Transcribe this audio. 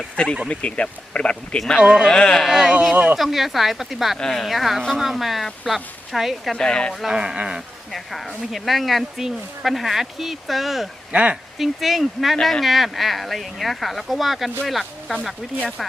ทฤษฎีผมไม่เก่งแต่ปฏิบัติผมเก่งมาก โอ้ เออ ใช่ที่จงเกียสายปฏิบัติอย่างเงี้ยค่ะ ต้องเอามาปรับใช้กันเอาเรา อ่า เนี่ยค่ะเรามาเห็นหน้างานจริงปัญหาที่เจอ อ่า จริงๆหน้างานอะไรอย่างเงี้ยค่ะ แล้วก็ว่ากันด้วยหลักตามหลักวิทยาศาสตร์